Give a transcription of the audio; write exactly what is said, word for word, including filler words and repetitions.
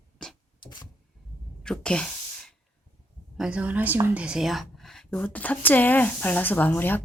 이렇게 완성을 하시면 되세요. 이것도 탑젤 발라서 마무리 할게요.